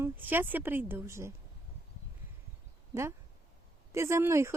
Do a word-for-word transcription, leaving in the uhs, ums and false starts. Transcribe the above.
Зараз я прийду вже. Да? Ти за мною.